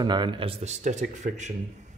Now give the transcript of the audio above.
Known as the static friction.